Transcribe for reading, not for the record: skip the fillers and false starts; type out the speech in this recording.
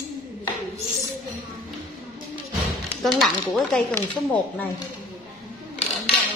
Cân nặng của cái cây cần số 1 này.